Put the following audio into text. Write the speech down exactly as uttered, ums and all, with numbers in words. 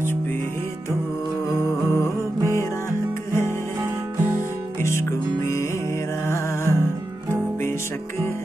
पे तो मेरा हक है, इश्क मेरा तो बेशक।